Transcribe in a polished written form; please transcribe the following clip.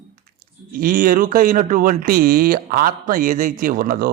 ఈ ఎరుకైనటువంటి ఆత్మ ఏదైతే ఉన్నదో.